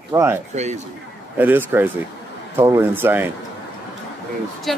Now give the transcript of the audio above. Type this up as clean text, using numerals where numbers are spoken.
Right. Crazy. It is crazy. Totally insane.